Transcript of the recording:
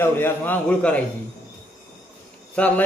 लावली, मग आंघोळ करायची. चालला.